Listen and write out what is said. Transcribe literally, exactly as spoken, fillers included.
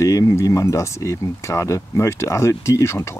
Wie man das eben gerade möchte. Also die ist schon toll.